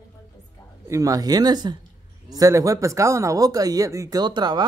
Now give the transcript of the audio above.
Imagínese. Se le fue el pescado en la boca y quedó trabado.